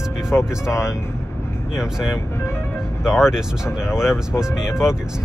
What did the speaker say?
To be focused on, you know what I'm saying, the artist or something, or whatever's supposed to be in focus.